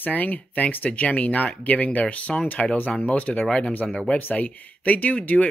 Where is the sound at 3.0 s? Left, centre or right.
Left.